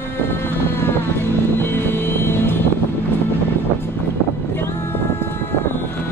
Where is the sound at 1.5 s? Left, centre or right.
Left.